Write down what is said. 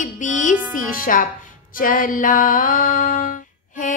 B C sharp. चला है।